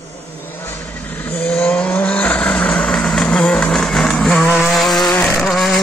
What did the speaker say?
(no speech)